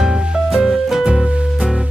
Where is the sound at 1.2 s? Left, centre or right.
Right.